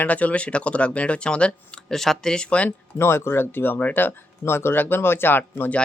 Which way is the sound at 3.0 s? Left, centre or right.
Left.